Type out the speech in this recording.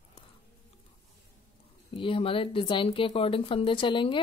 ये हमारे डिजाइन के अकॉर्डिंग फंदे चलेंगे।